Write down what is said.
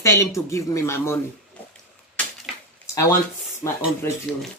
Tell him to give me my money. I want my 100 euro.